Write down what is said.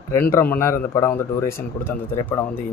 2.5 மணி நேரம் இந்த படம் வந்து டூரேஷன் கொடுத்த அந்த திரைப்படம் வந்து.